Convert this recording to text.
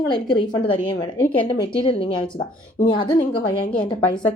നിങ്ങൾ എനിക്ക് റീഫണ്ട് തരികയും വേണം. എനിക്ക് എന്റെ മെറ്റീരിയൽ നിങ്ങൾ അയച്ചതാണ്. ഇനി അത് നിങ്ങൾക്ക് വയ്യെങ്കിൽ എന്റെ പൈസ.